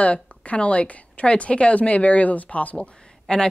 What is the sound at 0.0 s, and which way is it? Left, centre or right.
A woman's voice, left.